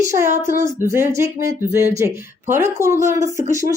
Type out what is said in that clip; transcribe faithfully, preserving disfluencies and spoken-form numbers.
İş hayatınız düzelecek mi? Düzelecek. Para konularında sıkışmış.